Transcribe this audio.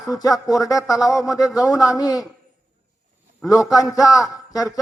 कोरड्या तलावामध्ये जाऊन आम्ही लोकांच्या चर्चा.